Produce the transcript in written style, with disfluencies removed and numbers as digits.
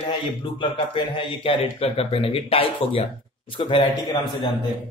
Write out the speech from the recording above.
है, ये blue colour का पेन है, ये क्या रेड कलर का पेन है, ये टाइप हो गया, इसको वेराइटी के नाम से जानते हैं।